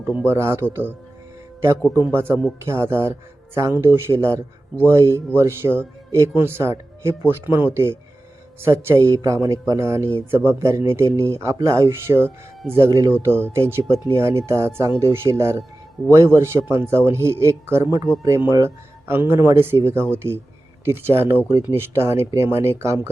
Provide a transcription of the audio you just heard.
कुटुंब राहत होतं. त्या कुटुंबाचा मुख्य आधार चांगदेव शेलार, वय वर्ष 59, हे पोस्टमन होते. सच्चाई, प्रामाणिकपणा आणि जबाबदारीने त्यांनी आपलं आयुष्य जगलेलं होतं. त्यांची पत्नी अनिता चांगदेव शेलार, वय वर्ष 55, ही एक कर्मठ व प्रेमळ अंगणवाडी सेविका होती. ती तिच्या नोकरीत निष्ठा आणि प्रेमाने काम.